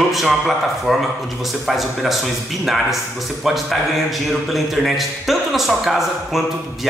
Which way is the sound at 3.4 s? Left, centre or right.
Centre.